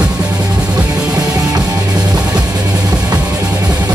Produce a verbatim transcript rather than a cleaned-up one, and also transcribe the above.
(no speech)